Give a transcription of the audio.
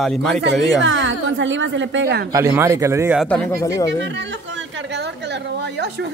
A Lismari que le diga. Con saliva se le pega. A Lismari que le diga, ah, también con saliva, sí. Amarrarlo con el cargador que le robó a Joshua.